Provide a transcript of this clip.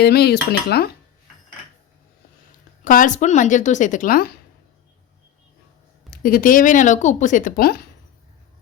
எதுவுமே யூஸ் பண்ணிக்கலாம். 1/4 ஸ்பூன் மஞ்சள் தூள் சேர்த்துக்கலாம். இதுக்கு தேவையான அளவுக்கு உப்பு சேர்த்துப்போம்.